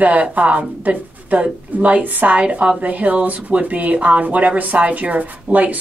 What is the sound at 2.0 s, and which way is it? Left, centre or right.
Speech, right.